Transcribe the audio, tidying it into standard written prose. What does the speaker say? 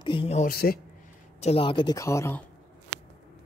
कहीं और से चला के दिखा रहा हूँ।